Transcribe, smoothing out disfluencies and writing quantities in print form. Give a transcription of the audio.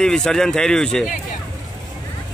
વિસર્જન થઈ રહ્યું છે.